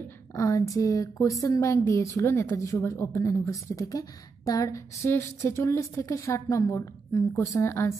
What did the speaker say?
যে question bank দিয়েছিল Netaji Subhash open university থেকে, তার শেষ 46 থেকে 60 নম্বর কোশ্চেনের আনসার।